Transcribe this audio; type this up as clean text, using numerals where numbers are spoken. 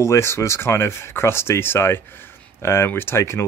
All this was kind of crusty, so we've taken all